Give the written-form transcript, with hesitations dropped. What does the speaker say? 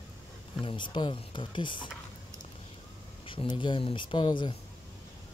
הנה המספר, כרטיס, שהוא מגיע עם המספר הזה.